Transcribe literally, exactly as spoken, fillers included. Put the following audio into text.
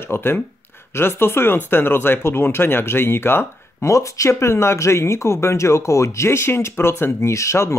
O tym, że stosując ten rodzaj podłączenia grzejnika, moc cieplna grzejników będzie około dziesięć procent niższa od